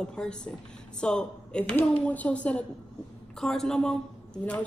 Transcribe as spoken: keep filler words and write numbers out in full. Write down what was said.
Person. So if you don't want your set of cards no more, you know.